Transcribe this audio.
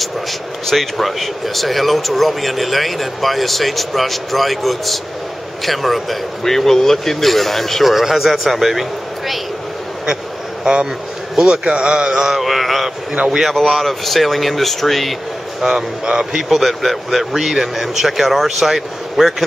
Sagebrush. Sagebrush. Yeah, say hello to Robbie and Elaine and buy a Sagebrush dry goods camera bag. We will look into it, I'm sure. How's that sound, baby? Great. Well, look, you know, we have a lot of sailing industry people that read and check out our site. Where can